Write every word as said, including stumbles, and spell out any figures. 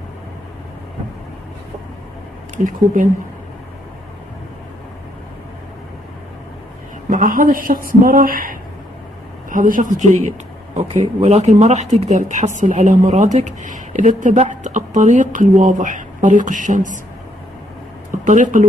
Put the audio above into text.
الكوبين. مع هذا الشخص ما راح، هذا شخص جيد okay، ولكن ما راح تقدر تحصل على مرادك إذا اتبعت الطريق الواضح، طريق الشمس. الطريق.